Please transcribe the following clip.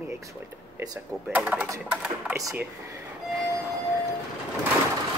X-White, SKP, LBC, SE.